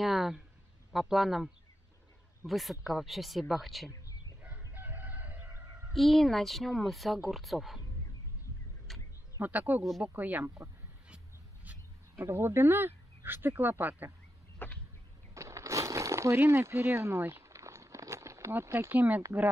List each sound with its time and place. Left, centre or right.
0.0 s speech: centre
4.4 s chicken: right
5.9 s speech: centre
8.9 s a sound: centre
9.4 s speech: right
12.2 s speech: right
14.6 s a sound: left
15.3 s a sound: right
18.5 s speech: right
18.9 s speech: right